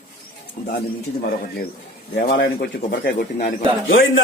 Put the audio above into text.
దాన్ని మించింది మరొకటి లేదు. దేవాలయానికి వచ్చి కొబ్బరికాయ కొట్టిన దానికి.